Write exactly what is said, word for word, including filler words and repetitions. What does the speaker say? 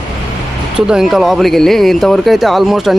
చూద్దాం ఇంకా లోపలికి వెళ్ళి. ఇంతవరకు అయితే ఆల్మోస్ట్.